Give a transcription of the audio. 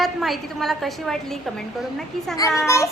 माहिती तुम्हाला कशी वाटली कमेंट करून नक्की सांगा.